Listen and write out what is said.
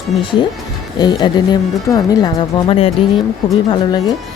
মিশিয়ে এই অ্যাডেনিয়াম দুটো আমি লাগাবো। আমার অ্যাডেনিয়াম খুবই ভালো লাগে।